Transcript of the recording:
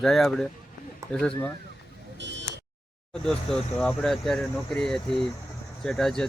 જાય આપણે એસએસમાં. દોસ્તો, તો આપણે અત્યારે નોકરીએથી સેટ આજે.